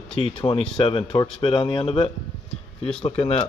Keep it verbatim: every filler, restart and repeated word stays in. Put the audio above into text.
T twenty-seven Torx bit on the end of it. If you just look in that